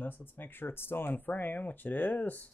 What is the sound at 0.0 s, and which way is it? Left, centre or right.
Speech, left.